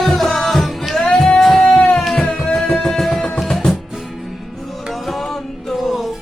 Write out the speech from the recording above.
রে। দুরন্ত।